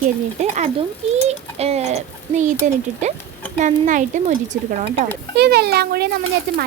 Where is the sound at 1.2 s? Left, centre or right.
Right.